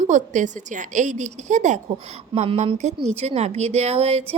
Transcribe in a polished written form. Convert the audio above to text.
করতে এসেছে। আর এই দিক থেকে দেখো মাম্মামকে নিচে নামিয়ে দেওয়া হয়েছে।